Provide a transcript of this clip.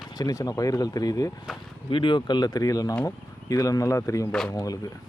சின்ன சின்ன பயிர்கள் தெரியுது. வீடியோக்களில் தெரியலைனாலும் இதில் நல்லா தெரியும் பாருங்கள் உங்களுக்கு.